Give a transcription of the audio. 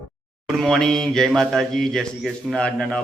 Good morning, જય માતાજી, જય શ્રી કૃષ્ણ. આજના નવા